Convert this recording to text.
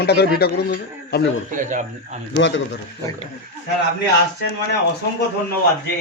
ফোনটা ধরে ভিডিও করুন দাদা। আপনি বলুন। ঠিক আছে, আমি দু হাতে করে ধরুন। স্যার, আপনি আসছেন মানে অসংখ্য ধন্যবাদ যে।